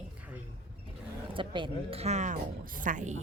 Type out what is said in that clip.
ค่ะ จะเป็นข้าวใส่